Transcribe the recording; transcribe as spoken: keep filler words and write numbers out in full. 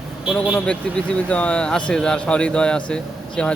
কোনো কোনো ব্যক্তি পৃথিবীতে আছে যার সহৃদয় আছে, সে হয়তো।